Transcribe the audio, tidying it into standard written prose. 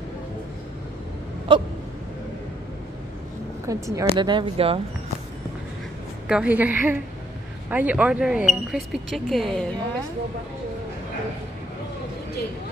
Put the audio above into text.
Oh! Continue order. There we go. Go here. Why are you ordering? Crispy chicken.